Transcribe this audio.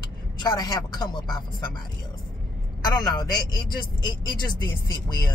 Try to have a come up off of somebody else. I don't know. That it just didn't sit well.